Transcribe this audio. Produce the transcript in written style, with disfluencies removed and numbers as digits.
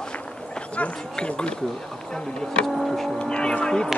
Donc si tu veux que apprendre l'exercice pour que le chien.